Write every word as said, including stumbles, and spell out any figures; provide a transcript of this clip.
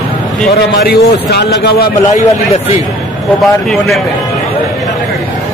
और हमारी वो स्टॉल लगा हुआ है मलाई वाली लस्सी, वो बाहर कोने पे।